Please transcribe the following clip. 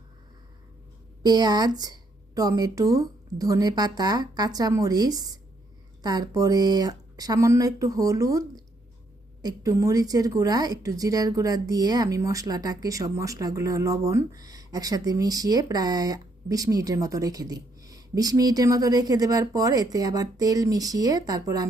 পেঁয়াজ, টমেটো, ধনে পাতা, কাঁচামরিচ, তারপরে সামান্য একটু হলুদ, একটু মরিচের গুঁড়া, একটু জিরার গুঁড়া দিয়ে আমি মশলাটাকে সব মশলাগুলো লবণ একসাথে মিশিয়ে প্রায় 20 মিনিটের মতো রেখে দিই। 20 মিনিটের মতো রেখে দেওয়ার পর এতে আবার তেল মিশিয়ে তারপর আমি